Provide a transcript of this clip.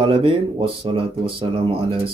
Alamin. Wassalatu wassalamu ala.